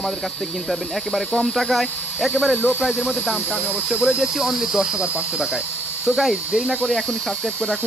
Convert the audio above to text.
আমাদের কাছ থেকে কিনতে পারবেন একেবারে কম টাকায়, একেবারে লো প্রাইসের মধ্যে। দামটা আমি অবশ্যই বলে দিয়েছি, অনলি 10,500 টাকায়। সো গাইজ, দেরি না করে এখনই সাবস্ক্রাইব করে রাখুন।